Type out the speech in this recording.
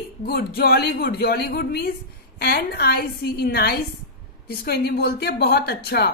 Good, jolly good. Jolly good means NICE, nice, जिसको हिंदी में बोलते हैं बहुत अच्छा।